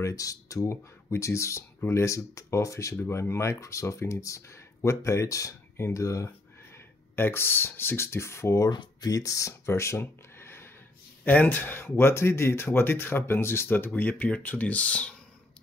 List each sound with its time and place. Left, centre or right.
0.0 s speech: left
1.1 s speech: left
6.7 s speech: left
9.0 s speech: left
11.2 s speech: left